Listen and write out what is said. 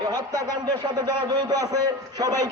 হত্যাকাণ্ডের সাথে যারা জড়িত আছে সবাই।